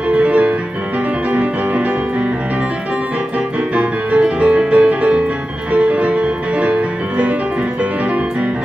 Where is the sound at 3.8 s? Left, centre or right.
Right.